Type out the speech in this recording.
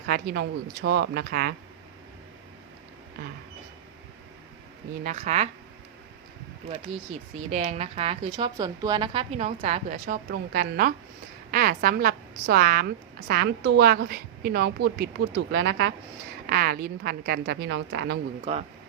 คะที่น้องหวึงชอบนะคะ นี่นะคะ ตัวที่ขีดสีแดงนะคะ คือชอบส่วนตัวนะคะ พี่น้องจ๋าเผื่อชอบตรงกันเนาะ สำหรับสามตัวก็พี่น้องพูดผิดพูดถูกแล้วนะคะ ลิ้นพันกันจ้ะพี่น้องจ๋าน้องหวึงก็